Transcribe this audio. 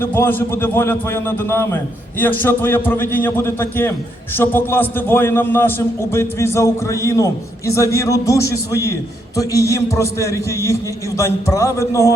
Боже, буде воля Твоя над нами, і якщо Твоє провидіння буде таким, що покласти воїнам нашим у битві за Україну і за віру душі свої, то і їм прости гріхи їхні і в дань праведного.